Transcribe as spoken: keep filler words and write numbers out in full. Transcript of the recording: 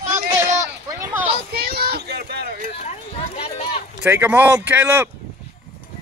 Come on, Caleb. Bring him home. Caleb. Got a bat out here. Got a bat. Take him home, Caleb.